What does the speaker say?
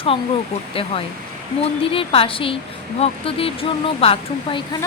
সংগ্রহ করতে হয়। মন্দিরের পাশেই ভক্তদের জন্য বাথরুম পায়খানা।